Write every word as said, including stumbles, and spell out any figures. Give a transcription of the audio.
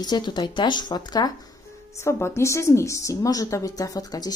Widzicie, tutaj też fotka swobodnie się zmieści. Może to być ta fotka.